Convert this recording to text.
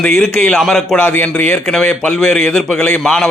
அந்த இருக்கையில் அமரக்கூடாது என்று ஏற்கனவே பல்வேறு எதிர்ப்புகளை மாணவர்.